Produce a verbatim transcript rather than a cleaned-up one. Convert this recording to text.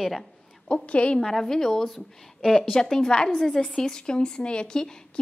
Ok, maravilhoso. É, já tem vários exercícios que eu ensinei aqui que